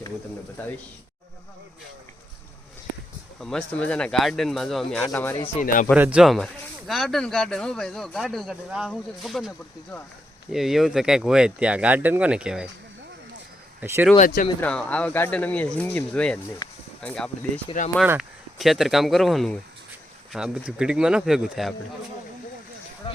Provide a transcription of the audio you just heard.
હું તમને બતાવીશ. આ મસ્ત મજાના ગાર્ડનમાં જો અમે આંટા મારી છીએ ને આ ભરત જો અમારે. ગાર્ડન ગાર્ડન હો ભાઈ, જો ગાર્ડન ગાર્ડન. આ શું છે ખબર ન પડતી જો આ. એવું તો કંઈક હોય જ ત્યાં. ગાર્ડન કોને કહેવાય? આ શરૂઆત છે મિત્રો. આવા ગાર્ડન અમે જિંદગીમાં જોયા જ નહીં, કારણ કે આપણે દેશી માણા ખેતર કામ કરવાનું હોય. આ બધું ઘડીકમાં ન ભેગું થાય આપણે.